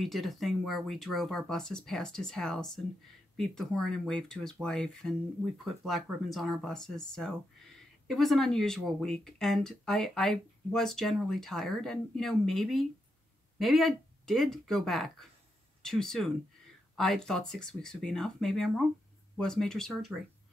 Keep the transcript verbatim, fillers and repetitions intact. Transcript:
We did a thing where we drove our buses past his house and beeped the horn and waved to his wife, and we put black ribbons on our buses. So it was an unusual week, and I, I was generally tired, and you know, maybe, maybe I did go back too soon. I thought six weeks would be enough. Maybe I'm wrong. It was major surgery.